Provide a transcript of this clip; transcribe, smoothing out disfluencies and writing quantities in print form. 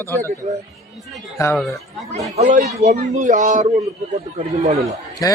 ಹೌದು. ಅಲ್ಲ, ಇದು ಒಂದು ಯಾರು 1 ರೂಪಾಯಿ ಕೊಟ್ಟು ಕಡಿಮೆ ಮಾಡಿಲ್ಲ.